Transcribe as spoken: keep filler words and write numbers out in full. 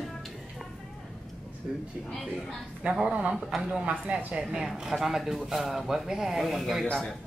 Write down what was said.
Too cheesy. Now hold on, I'm, I'm doing my Snapchat now because I'm gonna do uh what we have. Here we go.